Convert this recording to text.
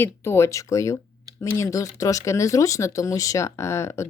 Точкою. Мені трошки незручно, тому що